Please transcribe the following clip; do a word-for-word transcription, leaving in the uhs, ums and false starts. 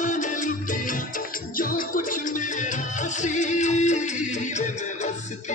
ने लुटिया जो कुछ मेरा सी। वे मैं।